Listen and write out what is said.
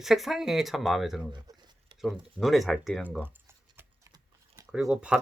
색상이 참 마음에 드는 거예요. 좀 눈에 잘 띄는 거. 그리고